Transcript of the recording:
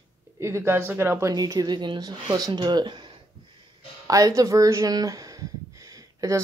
If you guys look it up on YouTube, you can listen to it. I have the version that does.